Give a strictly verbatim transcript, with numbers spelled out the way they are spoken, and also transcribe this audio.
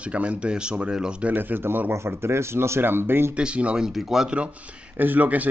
Básicamente sobre los D L Cs de Modern Warfare tres, no serán veinte sino veinticuatro, es lo que se